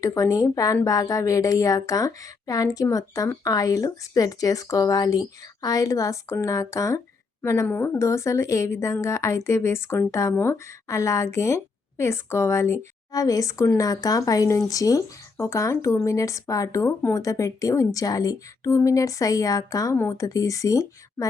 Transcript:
పెట్టుకొని ప్యాన్ బాగా వేడయ్యాక ప్యాన్కి మొత్తం ఆయిల్ స్ప్రెడ్ చేసుకోవాలి. ఆయిల్ రాసుకున్నాక మనము దోశలు ఏ విధంగా అయితే వేసుకుంటామో అలాగే వేసుకోవాలి. అలా వేసుకున్నాక పైనుంచి ఒక 2 మినిట్స్ పాటు మూత పెట్టి ఉంచాలి. 2 మినిట్స్ అయ్యాక మూత తీసి.